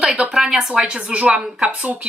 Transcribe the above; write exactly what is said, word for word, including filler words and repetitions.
Tutaj do prania, słuchajcie, zużyłam kapsułki.